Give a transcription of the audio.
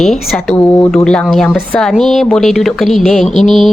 Satu dulang yang besar ni boleh duduk keliling. Ini.